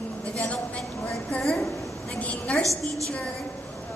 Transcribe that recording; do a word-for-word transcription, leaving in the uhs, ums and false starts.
Development worker, naging nurse teacher.